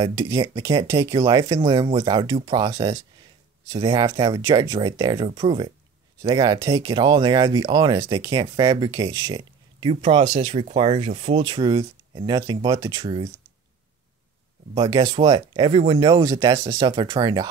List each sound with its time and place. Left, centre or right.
0.0 s speech: centre
14.7 s speech: centre